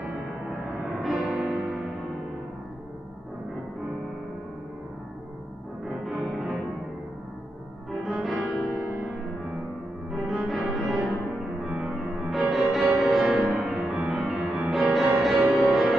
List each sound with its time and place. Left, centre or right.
1.0 s music: centre
6.0 s music: centre
8.0 s music: centre
10.1 s music: centre
11.6 s music: centre